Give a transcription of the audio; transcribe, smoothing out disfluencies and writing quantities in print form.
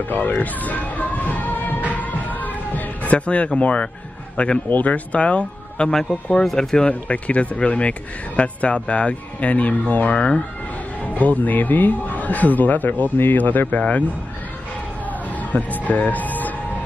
Dollars. It's definitely like a more, like an older style of Michael Kors. I feel like he doesn't really make that style bag anymore. Old Navy? This is leather, Old Navy leather bag. What's this?